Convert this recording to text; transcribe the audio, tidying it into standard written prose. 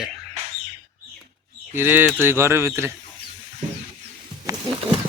কিরে তুই ঘরের ভিতরে?